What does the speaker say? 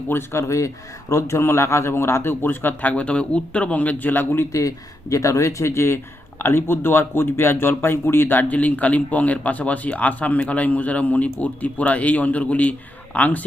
পরিষ্কার হয়ে রোদ ঝলমল আকাশ এবং রাতেও পরিষ্কার থাকবে। তবে উত্তরবঙ্গের জেলাগুলিতে যেটা রয়েছে যে আলিপুরদুয়ার, কোচবিহার, জলপাইগুড়ি, দার্জিলিং, কালিম্পং এর পাশাপাশি আসাম, মেঘালয়, মিজোরাম, মণিপুর, ত্রিপুরা এই অঞ্চলগুলি আংশিক।